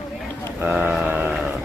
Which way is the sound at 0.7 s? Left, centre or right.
Centre.